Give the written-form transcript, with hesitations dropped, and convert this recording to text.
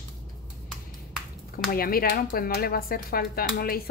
Como ya miraron, pues no le va a hacer falta, no le hizo.